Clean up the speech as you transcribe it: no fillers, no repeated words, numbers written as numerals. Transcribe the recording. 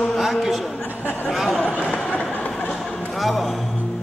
Dankeschön. Bravo. Bravo.